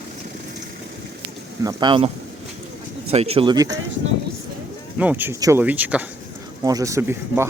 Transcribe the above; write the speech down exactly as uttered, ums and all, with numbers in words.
Напевно, цей чоловік, ну чи чоловічка, може собі багато.